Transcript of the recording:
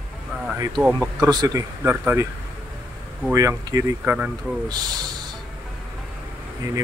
Nah, itu ombak terus ini dari tadi, goyang kiri kanan terus. Ini.